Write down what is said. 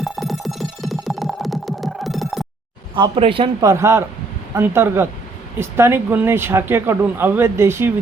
Operation प्रहार अंतर्गत स्थानिक गुन्हे शाखेकडून अवैध देशी.